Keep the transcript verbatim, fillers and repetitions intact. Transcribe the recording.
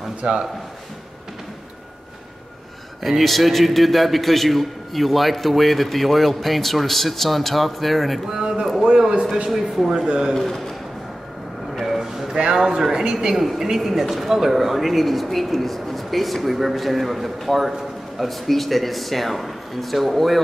On top. And you said you did that because you, you like the way that the oil paint sort of sits on top there and it... Well, the oil, especially for the, you know, the vowels or anything, anything that's color on any of these paintings is basically representative of the part of speech that is sound. And so oil